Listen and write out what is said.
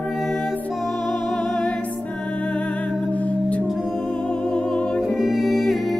Sacrifice them to